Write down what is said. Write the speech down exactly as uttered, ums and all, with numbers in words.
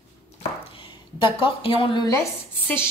D'accord? Et on le laisse sécher.